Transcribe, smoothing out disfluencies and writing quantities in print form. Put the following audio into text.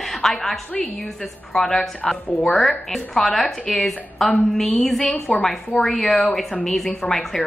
I've actually used this product before. This product is amazing for my Foreo. It's amazing for my Clear.